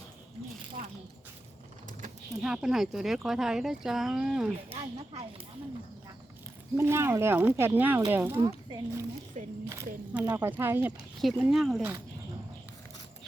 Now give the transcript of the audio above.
มันหาเพิ่นให้ตัวเด็ดขอไทยได้อจ้า ได้มาไทยนะมันหนัก มันยาวแล้ว มันแผ่นยาวแล้ว เซ็นนะเซ็นเซ็น มันเราก็ไทยคลิปมันยาวแล้ว